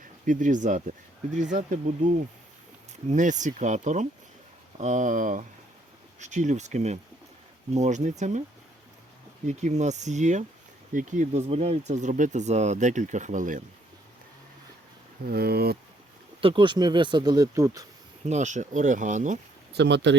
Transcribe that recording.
Підрізати. Підрізати буду не сікатором, а штілівськими ножницями, які в нас є, які дозволяють це зробити за декілька хвилин. Також ми висадили тут наше орегано. Це матеріал.